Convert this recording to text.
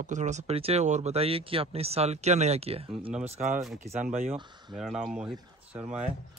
आपको थोड़ा सा परिचय और बताइए कि आपने इस साल क्या नया किया है। नमस्कार किसान भाइयों, मेरा नाम मोहित शर्मा है।